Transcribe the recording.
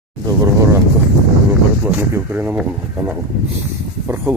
Доброго ранку, ви передплатники україномовного каналу. Прохолодно.